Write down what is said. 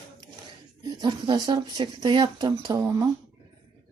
Evet arkadaşlar, bu şekilde yaptım tavuğumu.